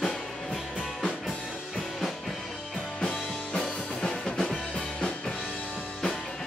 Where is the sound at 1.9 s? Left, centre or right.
Centre.